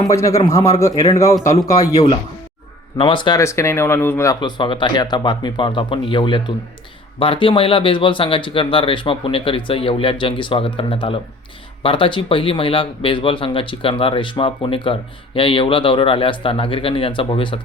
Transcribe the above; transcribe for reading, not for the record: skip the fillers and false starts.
संभाजीनगर महामार्ग, एरंडगाव, तालुका येवला. नमस्कार, SK9 Yeola न्यूजमध्ये आपलं स्वागत आहे. आता बातमी पाहतो आपण येवल्यातून. भारतीय महिला बेसबॉल संघाची कर्णधार रेश्मा पुणेकर हिचं येवल्यात जंगी स्वागत करण्यात आलं. भारताची पहिली महिला बेसबॉल संघाची कर्णधार रेश्मा पुणेकर या येवला दौऱ्यावर आल्या असता नागरिकांनी त्यांचा भव्य सत्कार.